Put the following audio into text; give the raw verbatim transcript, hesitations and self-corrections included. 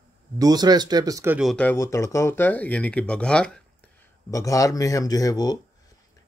दूसरा स्टेप इसका जो होता है वो तड़का होता है, यानी कि बघार। बघार में हम जो है वो।